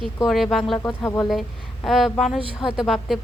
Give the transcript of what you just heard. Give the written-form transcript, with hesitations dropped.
করে বাংলা কথা বলে, মানুষ হয়তো ভাবতে।